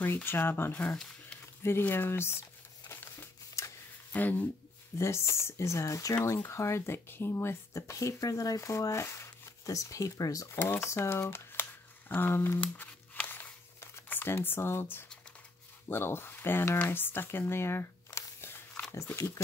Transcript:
Great job on her videos. And this is a journaling card that came with the paper that I bought. This paper is also stenciled. Little banner I stuck in there as the